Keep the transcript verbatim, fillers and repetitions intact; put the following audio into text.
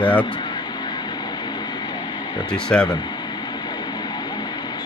Out. fifty-seven.